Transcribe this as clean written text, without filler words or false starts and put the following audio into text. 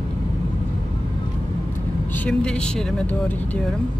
Şimdi iş yerime doğru gidiyorum.